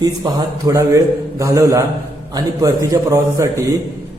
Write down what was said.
तीच पाहत थोडा वेळ घालवला आणि परतीच्या प्रवासासाठी.